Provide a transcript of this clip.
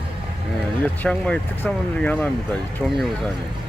예, 이게 치앙마이 특산품 중에 하나입니다. 이 종이 우산이.